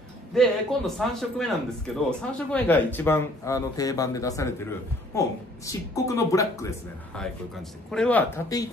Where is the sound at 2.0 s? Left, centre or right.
Centre.